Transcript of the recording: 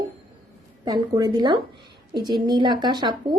Pan করে দিলাম। এই যে নীল আকাশ আপু।